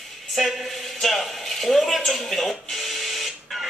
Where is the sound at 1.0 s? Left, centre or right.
Centre.